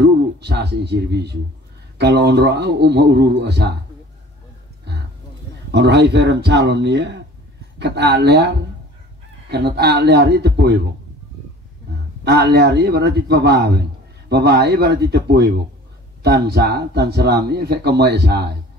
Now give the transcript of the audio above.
Ruru sa sin servisu. Kalau onro au, um ho ururu asa. Nah, onro hai ferem calon ia, kat a lear, karena a lear i te poebok. Nah, a lear i berarti pabawen. Baba i berarti te poebok. Tan sa, tan selam i fe kamoe sa.